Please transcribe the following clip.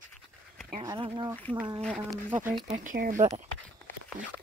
Yeah, I don't know if my brother's back here, but.